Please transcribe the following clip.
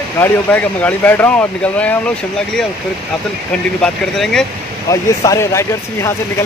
गाड़ी हो बैग, मैं गाड़ी बैठ रहा हूँ और निकल रहे हैं हम लोग शिमला के लिए। और फिर आपसे कंटिन्यू बात करते रहेंगे। और ये सारे राइडर्स भी यहाँ से निकल।